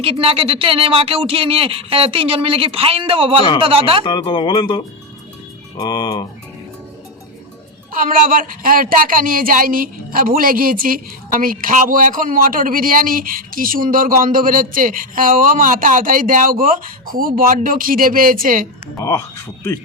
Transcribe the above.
Ticket না কেটে ট্রেনে মাকে উঠিয়ে নিয়ে তিনজন মিলে কি ফাইন দেবো বলেন তো দাদা? তাহলে দাদা বলেন তো। ও। আমরা আবার টাকা নিয়ে যাইনি, ভুলে গিয়েছি। আমি খাবো এখন মটর বিরিয়ানি, কি সুন্দর গন্ধ বেরোচ্ছে। ও মা, তাড়াতাড়ি দাও গো, খুব বড্ড খিদে পেয়েছে। আহ, সত্যি।